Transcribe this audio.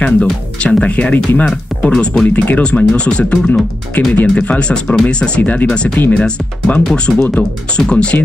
Chantajear y timar por los politiqueros mañosos de turno, que mediante falsas promesas y dádivas efímeras, van por su voto, su conciencia.